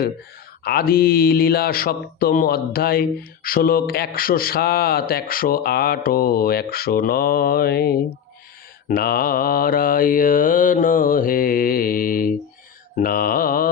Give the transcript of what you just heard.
আদি লীলা সপ্তম অধ্যায়, শ্লোক 107, 108 ও 109। নারায়ণ হে।